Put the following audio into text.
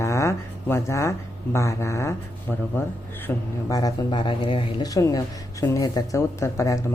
वजा 12 बरोबर 0. 12तून 12 गेले, राहिलं 0. 0 हे त्याचं उत्तर. पर्याय क्रमांक.